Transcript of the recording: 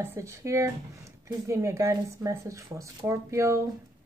Message here. Please give me a guidance message for Scorpio.